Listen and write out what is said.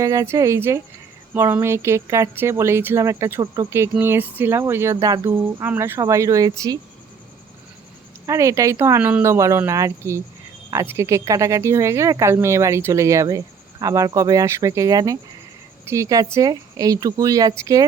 গেছে। এই যে বড় মেয়ে কেক কাটছে, বলেইছিলাম একটা ছোট্ট কেক নিয়ে এসেছিলাম, ওই যে দাদু আমরা সবাই রয়েছি। আর এটাই তো আনন্দ বলো না আর কি। আজকে কেক কাটাকাটি হয়ে গেলে কাল মেয়ে বাড়ি চলে যাবে, আবার কবে আসবে কে জানে। ঠিক আছে, এইটুকুই আজকে।